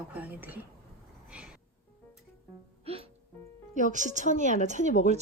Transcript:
고양이들이. 역시 천이야. 나 천이 먹을.